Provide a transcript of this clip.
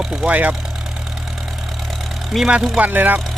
ปลูกอ้อยครับ มีมาทุกวันเลยนะครับ